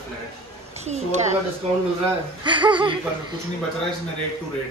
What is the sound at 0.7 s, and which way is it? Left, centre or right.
Speech, right.